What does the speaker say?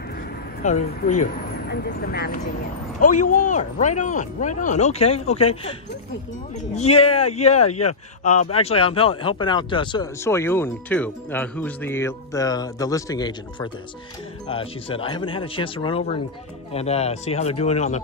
Who are you? I'm just managing it. Oh, you are? Right on, right on. Okay, okay. Yeah. Actually, I'm helping out Soyun, too, who's the listing agent for this. She said, I haven't had a chance to run over and see how they're doing on the